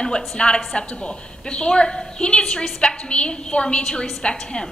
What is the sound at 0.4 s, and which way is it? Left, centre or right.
A woman's voice, left.